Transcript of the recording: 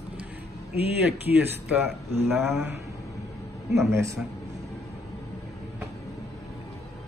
Y aquí está una mesa.